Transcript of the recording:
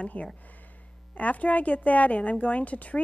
Here. After I get that in, I'm going to treat